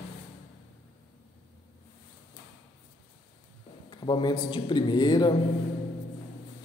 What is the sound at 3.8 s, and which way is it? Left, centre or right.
A man's voice, centre.